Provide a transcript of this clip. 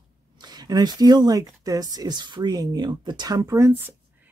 And I feel like this is freeing you. The Temperance.